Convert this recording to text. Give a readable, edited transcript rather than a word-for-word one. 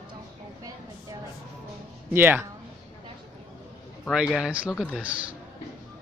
Don't open, but they're like full. Yeah. Right, guys, look at this.